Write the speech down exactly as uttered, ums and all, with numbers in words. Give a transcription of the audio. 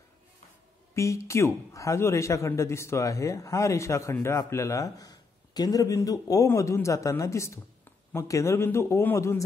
P Q हा जो रेषाखंड दिसतो आहे, हा रेषाखंड आपल्याला केंद्रबिंदू ओ मधून जाताना दिसतो. मग केंद्रबिंदू ओ मधून.